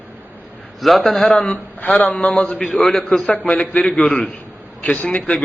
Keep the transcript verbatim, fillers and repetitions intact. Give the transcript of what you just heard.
Zaten her an, her an namazı biz öyle kılsak melekleri görürüz. Kesinlikle.